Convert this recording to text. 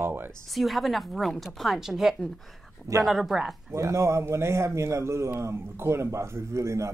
Always. So you have enough room to punch and hit and run out of breath. Well, no, when they have me in that little recording box, it's really not.